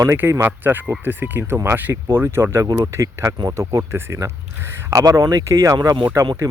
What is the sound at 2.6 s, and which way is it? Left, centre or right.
Speech, right.